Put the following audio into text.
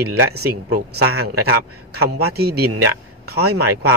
และสิ่งปลูกสร้างนะครับคำว่าที่ดินเนี่ยเขาให้หมายความ